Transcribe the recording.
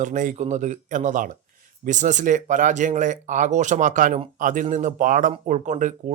നിർണ്ണയിക്കുന്നത് എന്നതാണ്. ബിസിനസ്സിലെ പരാജയങ്ങളെ ആഘോഷമാക്കാനും അതിൽ നിന്ന് പാഠം ഉൾക്കൊണ്ട്.